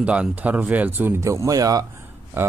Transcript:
Dan thar vel chu ni deuh mai a.